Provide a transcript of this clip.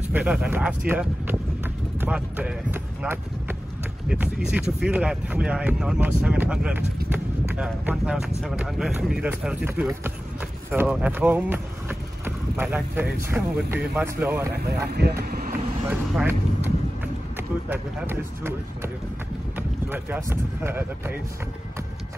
Better than last year, but not. It's easy to feel that we are in almost 1,700 meters altitude. So at home, my lactates would be much lower than they are here. So it's quite good that we have this tool to adjust the pace.